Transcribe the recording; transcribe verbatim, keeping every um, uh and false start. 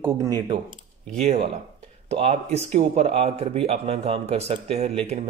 Incognito, ये वाला। तो आप इसके ऊपर आकर भी अपना काम कर सकते हैं, लेकिन।